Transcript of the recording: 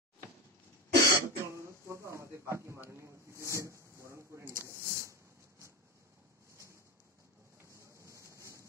অনুরোধ করবো আমাদের বাকি মাননীয় অতিথিদের বরণ করে নিতে।